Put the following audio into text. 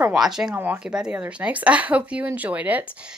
For watching. I'll walk you by the other snakes. I hope you enjoyed it.